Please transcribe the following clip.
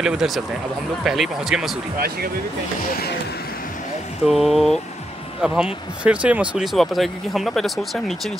पहले उधर चलते हैं। अब हम लोग पहले ही पहुंच गए मसूरी, तो अब हम फिर से मसूरी से वापस आए, क्योंकि हम ना पहले सोच रहे हैं हम नीचे नीचे।